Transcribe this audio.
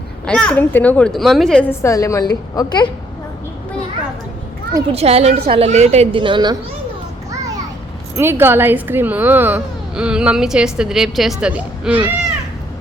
Ice cream తినకూడదు, mummy చేసిస్తుందిలే మళ్ళీ. Okay, ఇప్పుడు చేయాలంటే చాలా లేట్ అయిద్ది నాన్న. నీకు కావాలా ice cream? Mummy చేస్తుంది, రేపు చేస్తుంది.